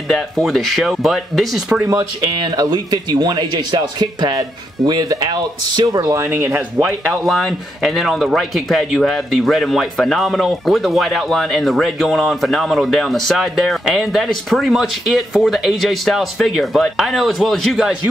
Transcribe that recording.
That for the show, but this is pretty much an Elite 51 AJ Styles kick pad without silver lining. It has white outline, and then on the right kick pad you have the red and white Phenomenal with the white outline and the red going on, Phenomenal down the side there, and that is pretty much it for the AJ Styles figure. But I know as well as you guys, you